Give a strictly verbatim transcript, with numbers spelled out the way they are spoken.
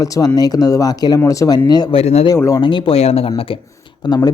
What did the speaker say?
മുളച്ച് വന്നേക്കുന്നത്. ബാക്കിയെല്ലാം മുളച്ച് വന്ന് വരുന്നതേ ഉള്ളൂ. ഉണങ്ങിപ്പോയായിരുന്നു കണ്ണൊക്കെ. അപ്പം നമ്മൾ.